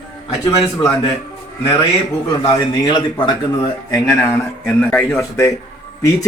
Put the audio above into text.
അച്ചുമനസ് plant നിറയെ പൂക്കളുണ്ടാകും നീളത്തിൽ പടക്കുന്നത് എങ്ങനെയാണ് എന്ന് കഴിഞ്ഞ വർഷത്തെ പീച്ച്.